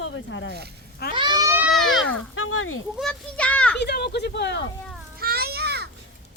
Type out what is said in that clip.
법을 잘 알아요. 아, 네. 형건이 고구마 피자. 피자 먹고 싶어요. 다요.